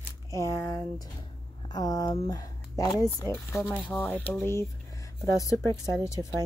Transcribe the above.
And that is it for my haul, I believe. But I was super excited to find